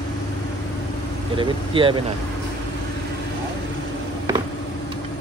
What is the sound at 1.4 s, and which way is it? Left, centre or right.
Speech, centre.